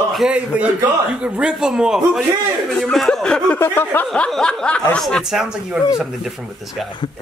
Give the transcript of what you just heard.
Okay, but you could rip them off. Who cares? In your mouth. Who cares? It sounds like you want to do something different with this guy.